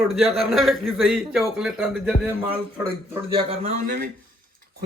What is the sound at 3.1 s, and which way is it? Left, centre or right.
Speech, centre.